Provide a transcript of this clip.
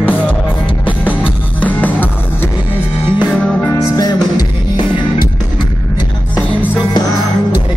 All the days you spent with me now seem so far away.